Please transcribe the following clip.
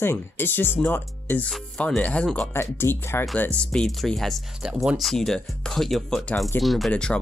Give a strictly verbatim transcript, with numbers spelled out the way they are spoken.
Thing. It's just not as fun. It hasn't got that deep character that Speed three has that wants you to put your foot down, get in a bit of trouble.